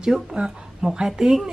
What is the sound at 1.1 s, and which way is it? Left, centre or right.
Speech, centre.